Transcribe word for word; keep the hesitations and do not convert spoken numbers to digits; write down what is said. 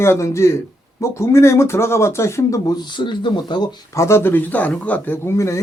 하든지 뭐 국민의힘은 들어가봤자 힘도 못 쓰지도 못하고 받아들이지도 않을 것 같아요. 국민의힘.